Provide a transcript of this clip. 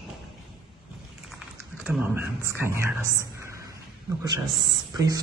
Në këtë moment s'ka njerëz. Nuk është as prift.